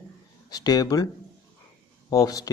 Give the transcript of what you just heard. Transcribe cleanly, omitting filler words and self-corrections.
Stable, off.